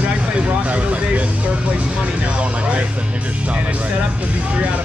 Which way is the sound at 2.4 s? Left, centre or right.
Right.